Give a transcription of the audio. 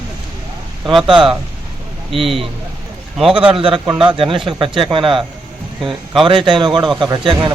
తర్వాత ఈ మోకదాడులు జరగకుండా జర్నలిస్టులకు ప్రత్యేకమైన కవరేజ్ టైంలో కూడా ఒక ప్రత్యేకమైన.